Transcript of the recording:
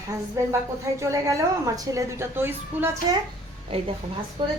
Husband বা কোথায় চলে গেল? আমার ছেলে দুটো তো স্কুল আছে। এই দেখো ভাঁজ করে।